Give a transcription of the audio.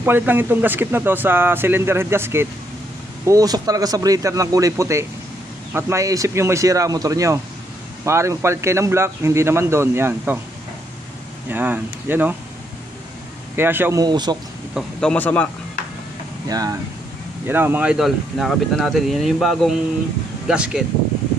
Palit lang itong gasket na to sa cylinder head gasket. Uusok talaga sa breather ng kulay puti. At maiisip nyo may sira ang motor nyo. Maaari magpalit kayo ng black, hindi naman doon. Yan, ito. Yan, yan oh. Kaya siya umuusok. Ito masama. Yan. Yan na mga idol, kinakabit na natin. Yan yung bagong gasket.